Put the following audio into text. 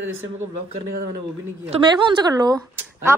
जैसे मेरे को ब्लॉक करने का था, मैंने वो भी नहीं किया। तो मेरे फोन से कर लो। आप।